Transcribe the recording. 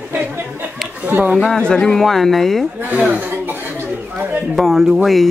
Bon, nga nazali mwana na ye. Bon, liwa.